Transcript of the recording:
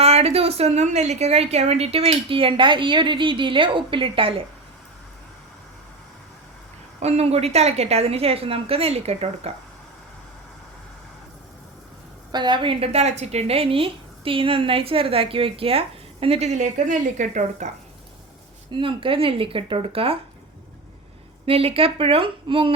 ഒരുപാട് ദിവസമൊന്നും നെല്ലിക്ക കഴിക്കാൻ വേണ്ടിയിട്ട് വെയിറ്റ് ചെയ്യണ്ട. ഈ ഒരു രീതിയിൽ ഉപ്പിലിട്ടാൽ ഒന്നും കൂടി തിളക്കട്ടെ. അതിന് ശേഷം നമുക്ക് നെല്ലിക്ക ഇട്ട് കൊടുക്കാം. അപ്പോൾ അതാ വീണ്ടും തിളച്ചിട്ടുണ്ട്. ഇനി തീ നന്നായി ചെറുതാക്കി വെക്കുക. എന്നിട്ട് ഇതിലേക്ക് നെല്ലിക്ക ഇട്ട് കൊടുക്കാം. ഇനി നമുക്ക് നെല്ലിക്ക ഇട്ട് കൊടുക്കാം. നെല്ലിക്ക എപ്പോഴും മുങ്ങ.